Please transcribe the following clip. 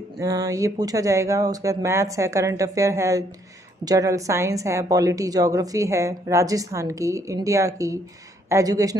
ये पूछा जाएगा। उसके बाद मैथ्स है, करंट अफेयर है, जनरल साइंस है, पॉलिटी ज्योग्राफी है, राजस्थान की, इंडिया की, एजुकेशन।